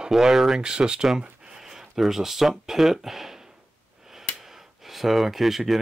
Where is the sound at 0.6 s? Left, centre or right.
Right.